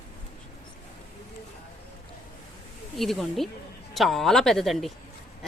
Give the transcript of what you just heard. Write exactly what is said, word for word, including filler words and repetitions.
ఇదిగోండి, చాలా పెద్దదండి.